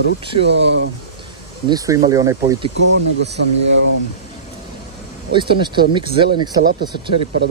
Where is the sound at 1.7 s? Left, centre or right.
Centre.